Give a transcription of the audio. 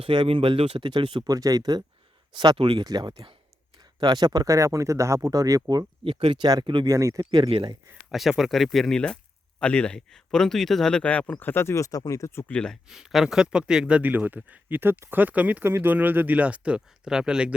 Soybean Baldev 47 सुपरच्या इथं 7 ओळी घेतल्या होत्या. तर अशा प्रकारे आपण इथं 10 फुटावर एक ओळ, एकरी 4 किलो बियाणं इथं पेरलेलं आहे. अशा प्रकारे पेरणीला आलेलं आहे. परंतु इथं झालं काय, आपण खताचं व्यवस्थापन इथं चुकलेलं आहे. कारण खत फक्त एकदा दिलं होतं. इथं खत कमीत कमी 2 वेळ जर दिलं असतं तर आपल्याला एकदम.